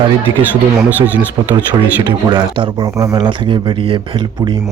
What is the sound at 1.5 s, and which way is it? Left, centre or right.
Speech, right.